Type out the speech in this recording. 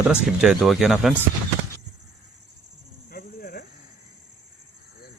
మాత్రం స్కిప్ చేయొద్దు, ఓకేనా ఫ్రెండ్స్?